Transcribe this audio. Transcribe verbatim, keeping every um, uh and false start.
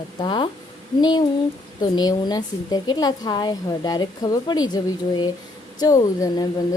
હતા નેવું. તો નેવુંના સિત્તેર કેટલા થાય? હવે ડાયરેક્ટ ખબર પડી જવી જોઈએ. ચૌદ અને પંદર.